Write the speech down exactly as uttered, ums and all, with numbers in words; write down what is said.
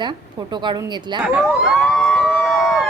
Photo काढून घेतला.